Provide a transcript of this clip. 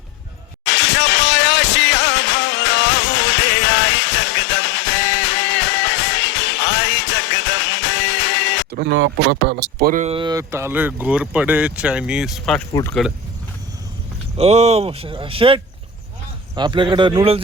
तुझ्या पायाशी आम्हा राहू दे आई जगदंबे, आई जगदंबे. मित्रांनो, आपण आता परत आलोय घोरपडे चायनीज फास्ट फूडकडे. ओ शेट, आपल्याकडे नूडल्स.